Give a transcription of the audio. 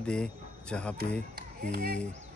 जहाँ पे ये।